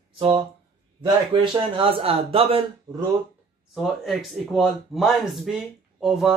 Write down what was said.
So the equation has a double root, so x equal minus b over.